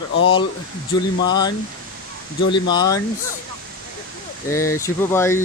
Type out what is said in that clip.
All Jolly Mines. Shipu Bhai.